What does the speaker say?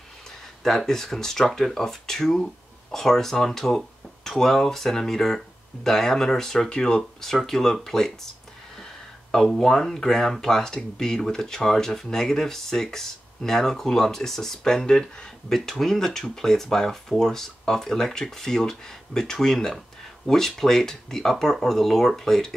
That is constructed of two horizontal 12 centimeter diameter circular plates. A 1 gram plastic bead with a charge of negative 6 nanocoulombs is suspended between the two plates by a force of electric field between them. Which plate, the upper or the lower plate,